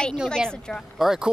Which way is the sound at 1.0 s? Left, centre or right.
Centre.